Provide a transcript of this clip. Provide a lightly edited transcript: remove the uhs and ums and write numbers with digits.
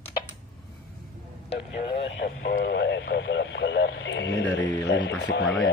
Ini dari link Tasikmalaya.